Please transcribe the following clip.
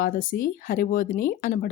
Dwadashi Haribodhini అనబడు.